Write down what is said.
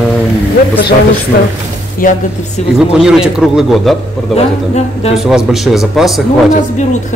Вот, достаточно. Пожалуйста, ягоды всевозможные. И вы планируете круглый год, да, продавать это? Да, Да. То есть у вас большие запасы, хватит? Ну, у нас берут.